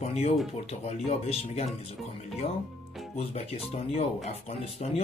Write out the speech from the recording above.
اسپانیا و پرتغالیا بهش می‌گن میزوکاملیا، ازبکستانیا و افغانستانیا.